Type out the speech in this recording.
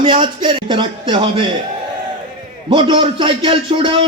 আমি আজকে রাখতে হবে। Motor cycle showdown.